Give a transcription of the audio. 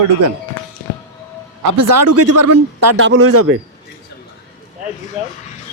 ঢুকেন, আপনি যা ঢুকাইতে পারবেন তার ডাবল হয়ে যাবে।